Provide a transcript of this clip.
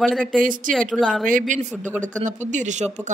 വളരെ ടേസ്റ്റി ആയിട്ടുള്ള Arabian food കൊടുക്കുന്ന പുതിയൊരു ഷോപ്പ്.